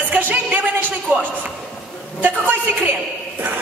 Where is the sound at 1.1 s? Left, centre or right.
Right.